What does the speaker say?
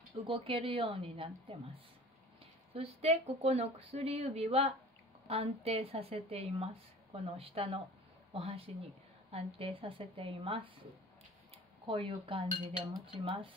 動けるようになってます。そしてここの薬指は安定させています。この下のお箸に安定させています。こういう感じで持ちます。